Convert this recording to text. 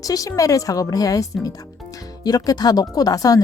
70매를 작업을 해야 했습니다. 이렇게 다 넣고 나서는